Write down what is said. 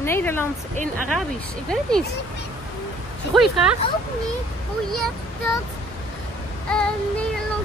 Nederland in Arabisch? Ik weet het niet. Dat is een goede vraag. Ook niet hoe je dat Nederland.